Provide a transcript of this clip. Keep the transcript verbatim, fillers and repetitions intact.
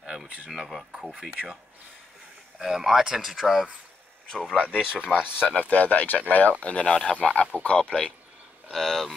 um, which is another cool feature. Um, I tend to drive sort of like this with my sat-nav there, that exact layout, and then I'd have my Apple CarPlay um,